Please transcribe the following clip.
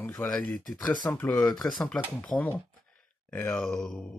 Donc voilà, il était très simple à comprendre. Et